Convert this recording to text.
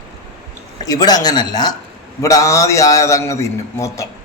ഇവിടെ അങ്ങനല്ല, ഇവിടെ ആദ്യം ആയതങ്ങ് തിന്നും മൊത്തം.